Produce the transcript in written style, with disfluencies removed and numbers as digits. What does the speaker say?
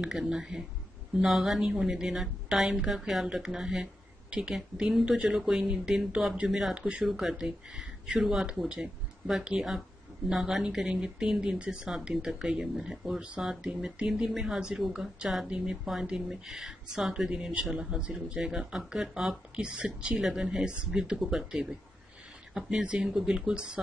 करना है, नागा नहीं होने देना, टाइम का ख्याल रखना है, ठीक है। दिन तो चलो कोई नहीं, दिन तो आप जुमेरात को शुरू कर दें, शुरुआत हो जाए, बाकी आप नागा नहीं करेंगे। 3 दिन से 7 दिन तक का ये अमल है और 7 दिन में, 3 दिन में हाजिर होगा, 4 दिन में, 5 दिन में, 7वें दिन इंशाल्लाह हाजिर हो जाएगा। अगर आपकी सच्ची लगन है इस विर्द को करते हुए, अपने जहन को बिल्कुल।